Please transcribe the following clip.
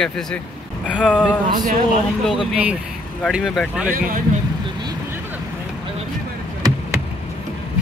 Cafe से। सो हम लोग अभी गाड़ी में बैठने लगे हैं।